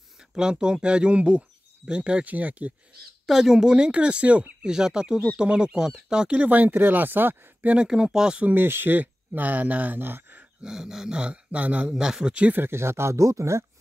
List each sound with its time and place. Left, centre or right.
0.3 s speech: centre
2.2 s speech: right
3.3 s speech: centre; by 4.5 s right
4.6 s speech: centre
6.4 s speech: right
7.9 s speech: centre
8.5 s speech: right
9.9 s speech: right
10.6 s speech: centre
11.1 s speech: right
12.0 s speech: centre
12.5 s speech: right